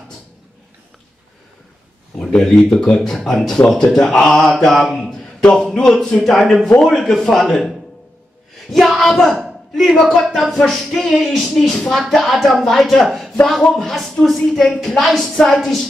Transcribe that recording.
Und der liebe Gott antwortete: Adam, doch nur zu deinem Wohlgefallen. Ja, aber, lieber Gott, dann verstehe ich nicht, fragte Adam weiter, warum hast du sie denn gleichzeitig